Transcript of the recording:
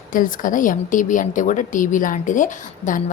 తెలుసు కదా, ఎంటీబీ అంటే కూడా టీబీ లాంటిదే. దానివల్ల.